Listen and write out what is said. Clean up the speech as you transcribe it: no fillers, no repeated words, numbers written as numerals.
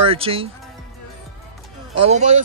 Forte, hein? Ó, vamos fazer.